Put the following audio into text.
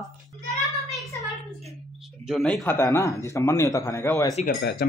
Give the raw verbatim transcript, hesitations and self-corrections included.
जरा पापा एक सवाल पूछिए। जो नहीं खाता है ना, जिसका मन नहीं होता खाने का, वो ऐसे ही करता है।